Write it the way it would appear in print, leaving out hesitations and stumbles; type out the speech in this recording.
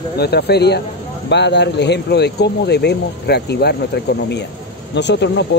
Nuestra feria va a dar el ejemplo de cómo debemos reactivar nuestra economía. Nosotros no podemos.